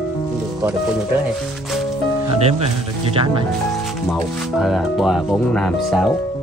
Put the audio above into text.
Cũng được coi được bao nhiêu trái hay? À, đếm coi được nhiêu trái mày. 1, 2, 3, 4, 5, 6.